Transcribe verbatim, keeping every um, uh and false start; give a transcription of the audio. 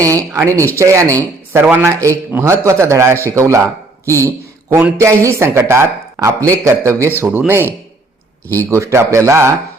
आणि निश्चयाने सर्वांना एक महत्त्वाचा धडा शिकवला की कोणत्याही संकटात आपले कर्तव्य सोडू नये. ही गोष्ट आपल्याला.